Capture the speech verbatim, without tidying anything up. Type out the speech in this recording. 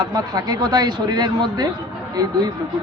আত্মা থাকে কোথায় এই শরীরের মধ্যে? এই দুই ভ্রুকুটির।